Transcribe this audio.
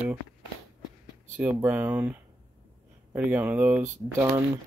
Seal Brown. Already got one of those. Done.